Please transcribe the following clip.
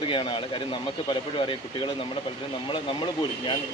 ആൾ. കാര്യം നമുക്ക് പലപ്പോഴും അറിയാം, കുട്ടികൾ നമ്മളെ പലരും നമ്മൾ പോലും ഞാൻ.